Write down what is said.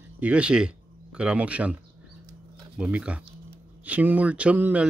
이것이 그라목션 뭡니까? 식물 전멸.